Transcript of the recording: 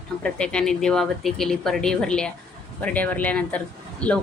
प्रत्येकाने दिवाबत्ती केली, परडी भरल्या. परड्या भरल्यानंतर.